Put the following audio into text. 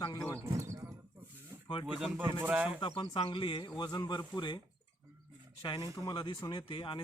चांगली वाटली. फळ टिकून वजन भरपूर आहे. ठेवण्याची क्षमता पण चांगली आहे, वजन भरपूर आहे, शायनिंग तुम्हाला दिसून येते आणि.